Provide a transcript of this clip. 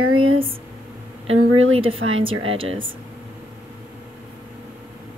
Areas and really defines your edges.